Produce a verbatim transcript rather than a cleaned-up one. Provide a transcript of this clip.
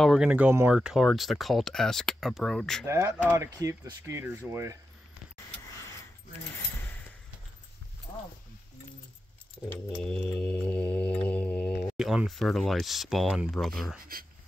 We're gonna go more towards the cult-esque approach. That ought to keep the skeeters away. Oh, unfertilized spawn, brother.